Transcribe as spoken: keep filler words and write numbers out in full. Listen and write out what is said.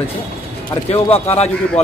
আর কেউ বা কারা যদি বলে।